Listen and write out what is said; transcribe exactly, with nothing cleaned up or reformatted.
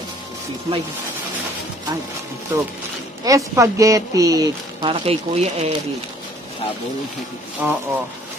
May, ay, ito. Spaghetti para kay Kuya Eric. Habol. Oo.